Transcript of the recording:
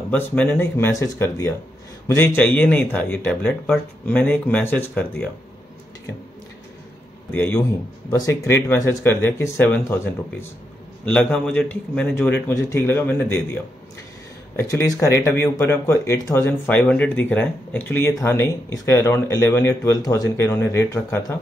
बस मैंने ना एक मैसेज कर दिया, मुझे ये चाहिए नहीं था ये टैबलेट, बट मैंने एक मैसेज कर दिया, ठीक है, दिया यूं ही, बस एक रेट मैसेज कर दिया कि 7000 रुपीज़ लगा मुझे ठीक, मैंने जो रेट मुझे ठीक लगा मैंने दे दिया। एक्चुअली इसका रेट अभी ऊपर आपको 8500 दिख रहा है, एक्चुअली ये था नहीं, इसका अराउंड 11 या 12,000 का इन्होंने रेट रखा था।